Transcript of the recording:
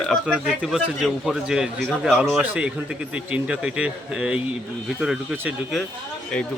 আপনারা দেখতে পাচ্ছেন যে উপরে যেখান থেকে আলো আসছে এখান থেকে কিন্তু এই টিনটা কেটে এই ভিতরে ঢুকেছে, ঢুকে এই।